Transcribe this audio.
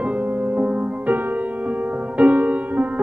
(no speech)